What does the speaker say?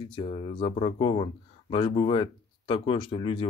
Забракован. Даже бывает такое, что люди.